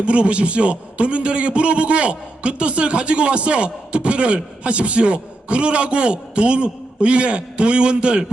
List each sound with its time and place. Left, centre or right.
0.0 s a man's voice: right